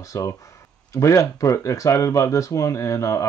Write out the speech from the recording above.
So, but yeah, excited about this one, and I